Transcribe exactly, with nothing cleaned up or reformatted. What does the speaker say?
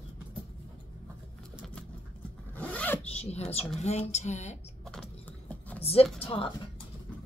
She has her hang tag, zip top.